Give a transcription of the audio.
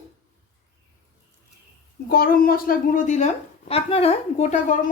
গরম মশলা গুঁড়ো দিলাম। আপনারা গোটা গরম